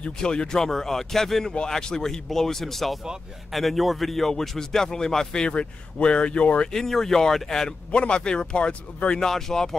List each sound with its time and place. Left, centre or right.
0.2 s speech: centre
6.7 s speech: centre
7.9 s speech: left
9.2 s speech: centre